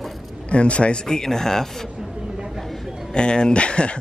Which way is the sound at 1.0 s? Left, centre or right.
Centre.